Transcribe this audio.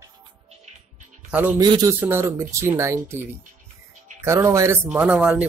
Hello, మీరు చూస్తున్నారు మిర్చి 9 TV. Corona virus మానవాళిని.